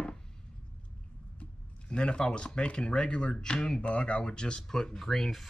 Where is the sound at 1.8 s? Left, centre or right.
Left; by 5.4 s centre.